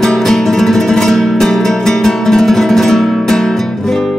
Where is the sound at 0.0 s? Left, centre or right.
Centre.